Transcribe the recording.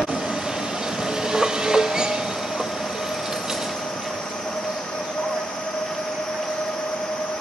(no speech)